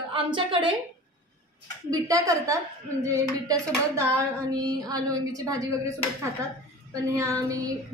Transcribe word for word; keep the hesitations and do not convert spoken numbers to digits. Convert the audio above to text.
आमच्याकडे बिट्ट्या करतात, म्हणजे बिट्ट्यासोबत डाळ आणि आलू वांग्याची भाजी वगैरे सोबत खातात, पण ह्या आम्ही.